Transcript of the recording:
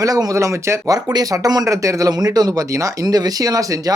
தமிழக முதலமைச்சர் வரக்கூடிய சட்டமன்ற தேர்தலை முன்னிட்டு வந்து பார்த்தீங்கன்னா இந்த விஷயம்லாம் செஞ்சா